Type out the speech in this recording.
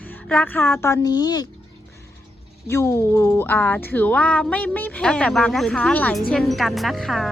ราคาตอนนี้ อยู่ ถือว่าไม่แพง แต่บางพื้นที่อีกเช่นกันนะคะ